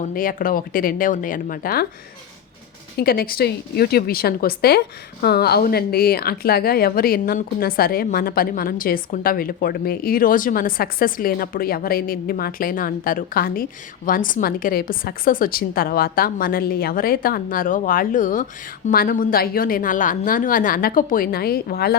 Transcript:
ఉన్నాయి, అక్కడ ఒకటి రెండే ఉన్నాయి అనమాట. ఇంకా నెక్స్ట్ యూట్యూబ్ విషయానికి వస్తే, అవునండి, అట్లాగా ఎవరు ఎన్ననుకున్నా సరే మన పని మనం చేసుకుంటా వెళ్ళిపోవడమే. ఈరోజు మన సక్సెస్ లేనప్పుడు ఎవరైనా ఎన్ని మాటలైనా అంటారు. కానీ వన్స్ మనకి రేపు సక్సెస్ వచ్చిన తర్వాత మనల్ని ఎవరైతే అన్నారో వాళ్ళు మన ముందు అయ్యో నేను అలా అన్నాను అని అనకపోయినా వాళ్ళ.